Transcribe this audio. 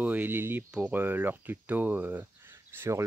Et Lily pour leur tuto sur